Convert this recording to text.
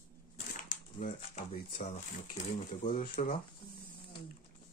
והביצה, אנחנו מכירים את הגודל שלה.